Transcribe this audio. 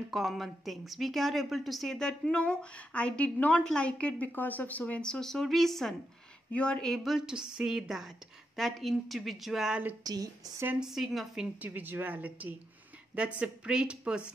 Common things. We are able to say that no, I did not like it because of so and so so reason. You are able to say that. That individuality, sensing of individuality, that separate